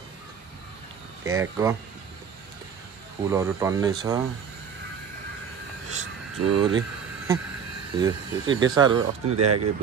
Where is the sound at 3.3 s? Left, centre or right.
Centre.